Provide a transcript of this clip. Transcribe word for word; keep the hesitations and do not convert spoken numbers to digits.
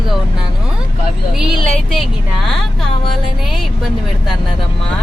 ఉన్నాను. వీళ్ళైతే గినా కావాలనే ఇబ్బంది పెడుతున్నారమ్మా.